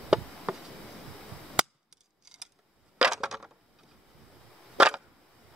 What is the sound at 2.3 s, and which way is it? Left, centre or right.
Scissors, centre.